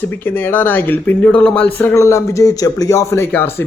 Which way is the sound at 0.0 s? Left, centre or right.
Centre.